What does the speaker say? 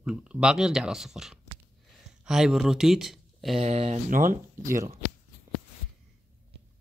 الباقي يرجع للصفر. هاي بال rotate non zero.